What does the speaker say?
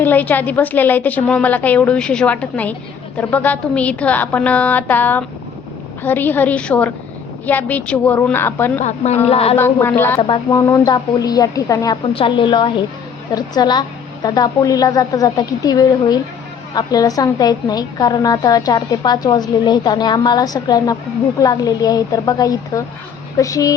याच्या आधी बसलेला आहे, त्याच्यामुळे मला काही एवढं विशेष वाटत नाही. तर बघा तुम्ही इथं आपण आता हरिहरेश्वर या बीचवरून आपण बागमानला आलो होतो. आता बागमानहून दापोली या ठिकाणी आपण चाललेलो आहे. तर चला, आता दापोलीला जाता जाता किती वेळ होईल आपल्याला सांगता येत नाही, कारण आता 4 ते 5 वाजलेले आहेत आणि आम्हाला सगळ्यांना खूप भूक लागलेली आहे. तर बघा इथं कशी.